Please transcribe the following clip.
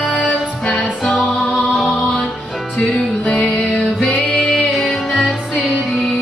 Pass on to live in that city.